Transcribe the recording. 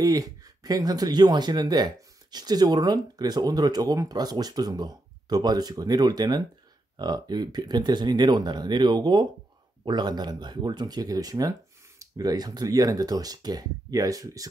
이 평행상투를 이용하시는데 실제적으로는 그래서 온도를 조금 플러스 50도 정도 더 봐주시고 내려올 때는 여기 변태선이 내려온다는 거, 내려오고 올라간다는 거, 이걸 좀 기억해 두시면 우리가 이 상투를 이해하는 데 더 쉽게 이해할 수 있을.